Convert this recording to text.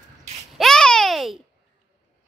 এই।